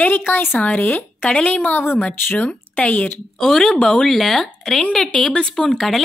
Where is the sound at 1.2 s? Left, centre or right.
Left.